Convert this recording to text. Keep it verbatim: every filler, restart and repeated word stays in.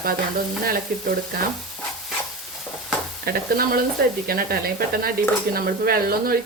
അപ്പോൾ അതുകൊണ്ട് ഒന്ന് ഇളക്കിയിട്ട് കൊടുക്കാം. ഇടയ്ക്ക് നമ്മളൊന്ന് ശ്രദ്ധിക്കണം കേട്ടോ, അല്ലെങ്കിൽ പെട്ടെന്ന് അടി പിടിക്കും. നമ്മളിപ്പോൾ വെള്ളമൊന്നും.